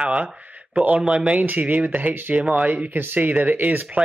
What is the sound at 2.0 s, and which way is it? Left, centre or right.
Speech, right.